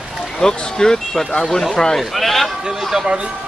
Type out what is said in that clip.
Looks good, but I wouldn't try it.